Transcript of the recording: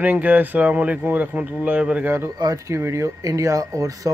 अस्सलाम वालेकुम वरहमतुल्लाहि वबरकातुहू। आज की वीडियो इंडिया और।